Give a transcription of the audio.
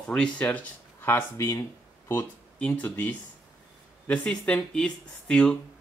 Research has been put into this. The system is still